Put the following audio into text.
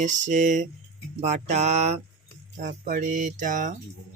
এসছে বাটা, তারপরে এটা।